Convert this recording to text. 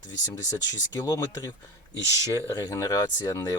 86 кілометрів і ще регенерація не.